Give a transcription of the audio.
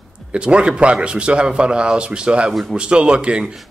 It's work in progress. We still haven't found a house. We're still looking.